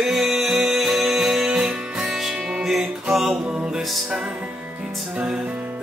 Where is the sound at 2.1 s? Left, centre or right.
Centre.